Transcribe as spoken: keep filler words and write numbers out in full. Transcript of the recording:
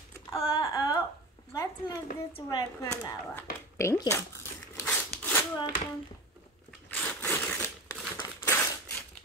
Uh oh. Let's move this away from Ella. Thank you. You're welcome.